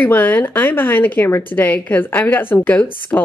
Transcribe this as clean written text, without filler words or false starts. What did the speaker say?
Everyone, I'm behind the camera today because I've got some goat skull.